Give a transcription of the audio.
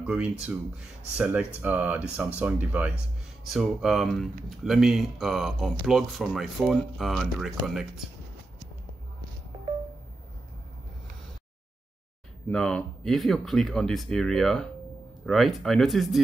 Going to select the Samsung device. So let me unplug from my phone and reconnect. Now, if you click on this area, right, I notice.